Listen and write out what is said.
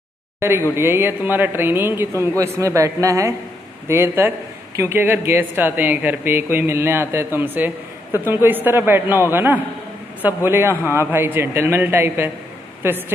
Very good, यही है तुम्हारा ट्रेनिंग कि तुमको इसमें बैठना है देर तक, क्योंकि अगर गेस्ट आते हैं घर पे, कोई मिलने आता है तुमसे, तो तुमको इस तरह बैठना होगा ना। सब बोलेगा हाँ भाई जेंटलमैन टाइप है। तो।